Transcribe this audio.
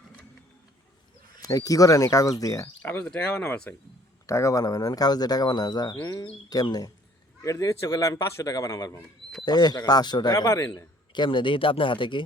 এই কি করেন এই কাগজ দিয়ে? কাগজ দিয়ে টাকা বানাবার চাই। টাকা বানাবেন মানে কাগজ দিয়ে টাকা বানা যা? কেমনে? এর দিয়ে ইচ্ছে করলে আমি 500 টাকা বানাবার পাবো। 500 টাকা। ব্যাপারই না। কেমনে দেখি তো আপনার হাতে কি?